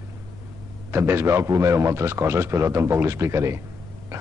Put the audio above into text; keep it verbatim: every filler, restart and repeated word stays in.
També es veu el plomero amb altres coses, però tampoc li explicaré.